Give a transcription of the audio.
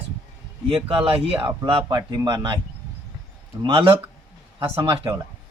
एकालाही आपला पाठिंबा नाही. मालक हा समाज ठेवला.